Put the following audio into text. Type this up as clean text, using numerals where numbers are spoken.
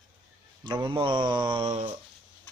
Normalement.